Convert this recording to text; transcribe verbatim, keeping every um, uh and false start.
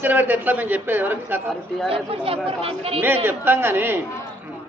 పెడితే ఎట్లా మేము చెప్పేది ఎవరికి కథ? మేము చెప్తాం కానీ.